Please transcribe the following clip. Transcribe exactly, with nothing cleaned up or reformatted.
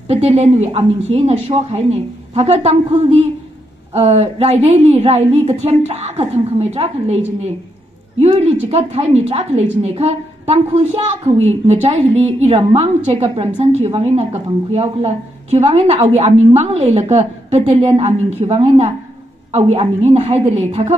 Battalion wi aming hi na shok hai ne thaka Tangkhul li rai re li rai li ka them tra kha thang khamai tra kha le jine yur li chikat khai mi tra kha le jine kha Tangkhul hya khawi ngachai hi li iram mang Jacob Ramsan khiwang ina ka phang khuyau khla khiwang ina awi aming mang le la ka battalion aming khiwang ina awi aming ina hai de le thaka.